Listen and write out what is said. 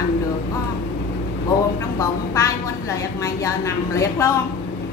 Được con buồn trong bụng, tay quanh liệt mà giờ nằm liệt luôn.